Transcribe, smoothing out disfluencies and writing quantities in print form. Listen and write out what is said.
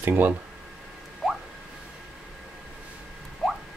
One.